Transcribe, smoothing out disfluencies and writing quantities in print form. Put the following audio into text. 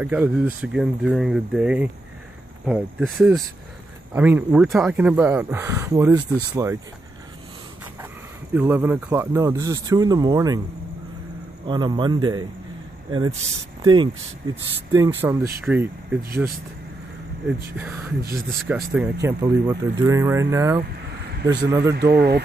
I gotta do this again during the day, but this is, I mean, we're talking about, what is this, like 11 o'clock? No, this is 2 in the morning on a Monday, and it stinks. It stinks on the street. It's just disgusting. I can't believe what they're doing right now. There's another door open.